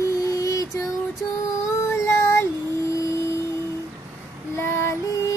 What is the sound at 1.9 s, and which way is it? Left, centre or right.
Child singing, left.